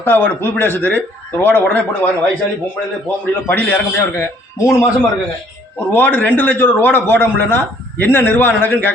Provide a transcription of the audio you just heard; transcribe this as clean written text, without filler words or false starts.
10வது வார்டு புதுப்பிடேச தெரு ரோடை உடனே போட்டு வாங்க. வயசாளி பொம்பளையில போக முடியல, படியில் இறங்க முடியாமல் இருக்காங்க. 3 மாதமாக இருக்காங்க. ஒரு ரோடு 2 லட்சம் ரூபா ரோடை போட முடியலன்னா என்ன நிர்வாகம் நடக்குன்னு கேட்க.